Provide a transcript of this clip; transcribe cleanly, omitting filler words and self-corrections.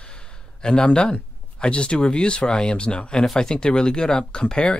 And I'm done. I just do reviews for IEMs now. And if I think they're really good, I compare.